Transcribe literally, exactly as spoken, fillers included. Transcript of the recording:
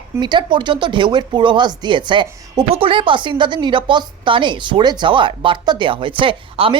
Metre পর্যন্ত ঢেউয়ের পূর্বাভাস দিয়েছে। উপকূলের বাসিন্দাদের নিরাপদ স্থানে সরে যাওয়ার বার্তা দেওয়া হয়েছে। আমি।